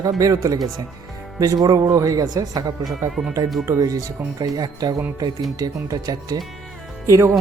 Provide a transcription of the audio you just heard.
বেরোতে লেগেছে, বেশ বড় বড় হয়ে গেছে শাখা প্রশাখা, কোনোটায় দুটো বেরিয়েছে, কোনোটায় একটা, কোনোটায় তিনটে, কোনোটায় চারটে, এরকম।